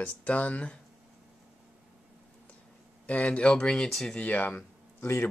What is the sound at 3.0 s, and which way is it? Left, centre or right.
Speech, left.